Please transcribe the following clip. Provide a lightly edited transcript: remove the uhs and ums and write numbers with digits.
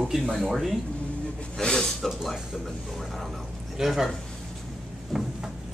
Token minority? I think it's the black, the minority. I don't know. Jennifer.